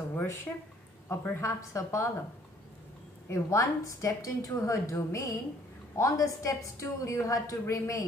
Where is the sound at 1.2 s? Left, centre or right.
Left.